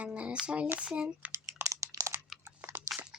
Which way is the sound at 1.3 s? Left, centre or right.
Right.